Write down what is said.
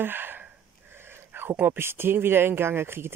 Gucken, ob ich den wieder in Gange kriege.